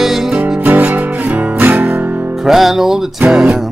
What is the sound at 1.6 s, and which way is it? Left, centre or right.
Guitar, right.